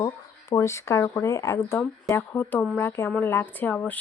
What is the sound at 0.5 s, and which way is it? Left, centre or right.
Speech, left.